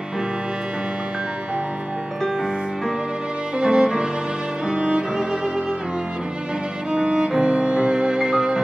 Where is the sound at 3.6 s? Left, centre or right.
Centre.